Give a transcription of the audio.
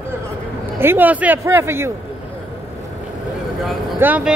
He won't say a prayer for you. Gumby.